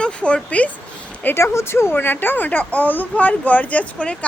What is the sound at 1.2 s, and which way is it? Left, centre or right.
Speech, left.